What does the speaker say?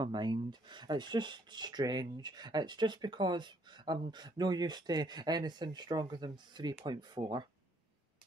Mind. It's just strange. It's just because I'm no used to anything stronger than 3.4.